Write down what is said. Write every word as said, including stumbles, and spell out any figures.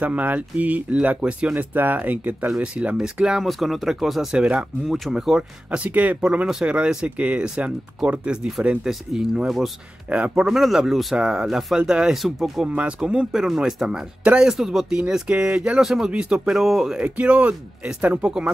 Mal y la cuestión está en que tal vez si la mezclamos con otra cosa se verá mucho mejor, así que por lo menos se agradece que sean cortes diferentes y nuevos. Uh, por lo menos la blusa, la falda es un poco más común, pero no está mal. Trae estos botines que ya los hemos visto, pero eh, quiero estar un poco más.